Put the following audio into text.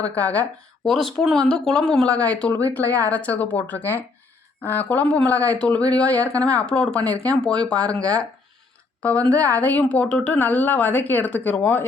கலருக்காக ஒரு ஸ்பூன் வந்து குழம்பு மிளகாய் தூள் வீட்டிலையே அரைச்சது போட்டிருக்கேன். குழம்பு மிளகாய் தூள் வீடியோ ஏற்கனவே அப்லோட் பண்ணியிருக்கேன், போய் பாருங்கள். இப்போ வந்து அதையும் போட்டுட்டு நல்லா வதக்கி எடுத்துக்கிடுவோம்.